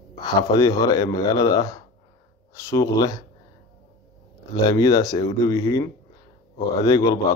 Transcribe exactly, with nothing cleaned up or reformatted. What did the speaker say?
Xaafadihii hore ee magaalada ah, suuq leh, laamiyadaas ay u dhow yihiin oo adeeg walba.